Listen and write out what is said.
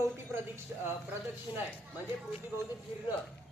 भोवती प्रदक्षिणा आहे, म्हणजे पृथ्वीभोवती फिरणं.